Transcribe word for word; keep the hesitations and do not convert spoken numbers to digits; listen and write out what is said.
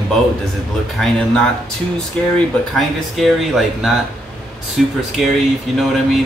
Boat? Does it look kind of not too scary, but kind of scary? Like not super scary, if you know what I mean.